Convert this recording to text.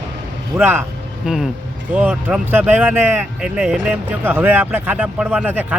ભૂરા. તો ટ્રમ્પ સાહેબ આવ્યા ને એટલે એને એમ થયું કે હવે આપણે ખાડામાં પડવાના છે.